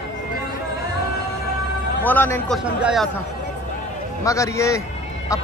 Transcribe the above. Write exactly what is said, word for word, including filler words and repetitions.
मौला ने इनको समझाया था, मगर ये।